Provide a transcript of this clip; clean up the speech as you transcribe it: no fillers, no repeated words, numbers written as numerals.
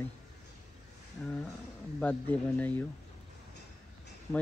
बाध्य बनाइयो।